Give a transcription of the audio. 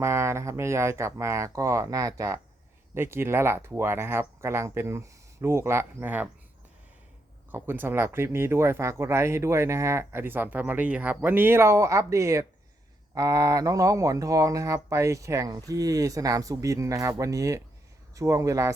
มานะครับแม่ยายกลับมาก็น่าจะ ได้กินแล้วละถั่วนะครับกำลังเป็นลูกละนะครับ ขอบคุณสำหรับคลิปนี้ด้วยฝากกดไลค์ให้ด้วยนะฮะอดิศรแฟมิลี่ครับ วันนี้เราอัปเดต น้องๆหมอนทองนะครับ ไปแข่งที่สนามสุบินนะครับ วันนี้ ช่วงเวลา